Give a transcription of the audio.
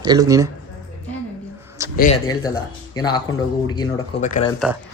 ಹೇಳು ನೀನು. ಏ, ಅದು ಹೇಳ್ದಲ್ಲ, ಏನೋ ಹಾಕೊಂಡು ಹೋಗು ಹುಡುಗಿ ನೋಡಕ್ಕೆ ಹೋಗ್ಬೇಕಾರೆ ಅಂತ.